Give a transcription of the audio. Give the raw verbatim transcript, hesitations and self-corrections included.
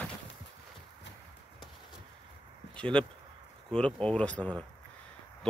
Kelib ko'rib olaverasizlar mana.